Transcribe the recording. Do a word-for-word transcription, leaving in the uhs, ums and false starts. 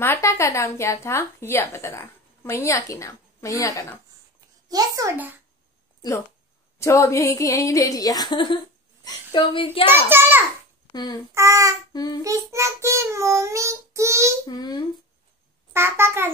माता का नाम क्या था ये आप बताना। मैया की नाम, मैया का नाम। यशोदा। लो जवाब यहीं के यहीं दे दिया। तो फिर क्या? तो चलो। हम्म आ, हम्म कृष्ण की मम्मी की हम्म पापा का।